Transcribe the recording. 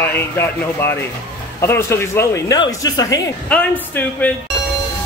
I ain't got nobody. I thought it was because he's lonely. No, he's just a hand. I'm stupid.